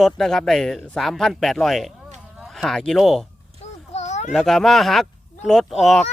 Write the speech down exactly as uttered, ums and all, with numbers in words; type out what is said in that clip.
รถนะครับได้สามพันแปดร้อย ห้ากิโล แล้วก็มาหักรถออก